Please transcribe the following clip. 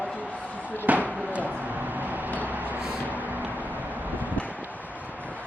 Maciej z czystego generację.